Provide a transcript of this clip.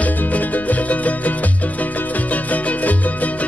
(no speech)